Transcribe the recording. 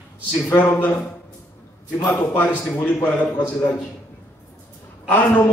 Συμφέροντα, θυμάται ο Πάρης στη Βουλή που έλεγα του Χατζηδάκη. Αν